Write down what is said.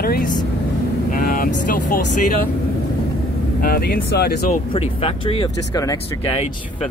Batteries, still four-seater. The inside is all pretty factory. I've just got an extra gauge for